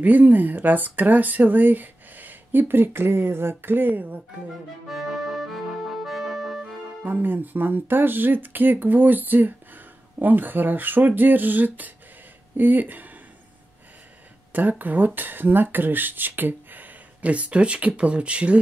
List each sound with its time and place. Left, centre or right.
0.0 s speech: right
4.8 s accordion: centre
7.1 s speech: right
14.5 s speech: right